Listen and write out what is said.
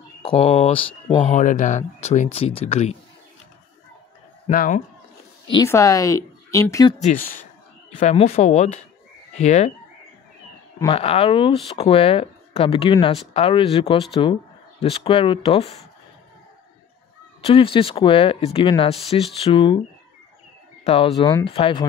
cos 120 degree. Now, if I impute this, if I move forward here, my R square can be given as R is equals to the square root of 250 square is given as 62,500.